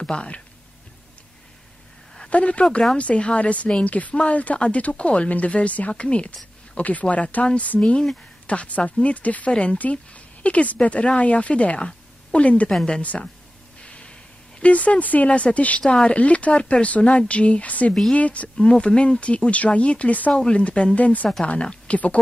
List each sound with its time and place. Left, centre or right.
0.0 s speech: centre
2.2 s speech: left
12.7 s a woman's voice: centre
13.8 s snort: left
14.6 s speech: left
15.8 s speech: centre
18.6 s speech: centre
20.3 s a woman's voice: centre